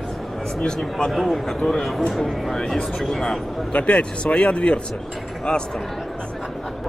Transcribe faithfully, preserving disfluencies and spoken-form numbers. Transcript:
С нижним поддувом, которое выполнено из чугуна. Опять своя дверца. Астон.